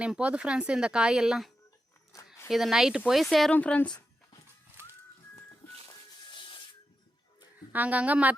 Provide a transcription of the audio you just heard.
போதும் ஃப்ரெண்ட்ஸ் இந்த காயெல்லாம். இது நைட்டு போய் சேரும் ஃப்ரெண்ட்ஸ். அங்கங்கே.